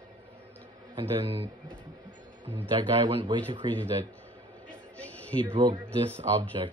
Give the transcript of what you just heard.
And then that guy went way too crazy that he broke this object.